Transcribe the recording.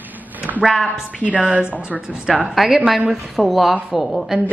Wraps, pitas, all sorts of stuff. I get mine with falafel, and